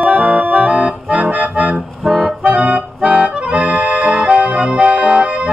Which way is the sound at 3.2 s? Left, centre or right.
Right.